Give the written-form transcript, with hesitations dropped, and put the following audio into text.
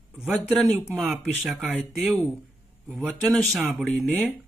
વજ્રની ઉપમા આપી શકાય તેવું વચન સાંભળીને.